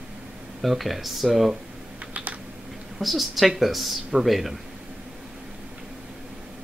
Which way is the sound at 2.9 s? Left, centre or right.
Centre.